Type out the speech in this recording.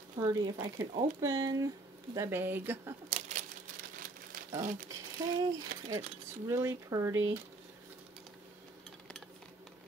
Pretty. If I can open the bag. Okay, it's really pretty.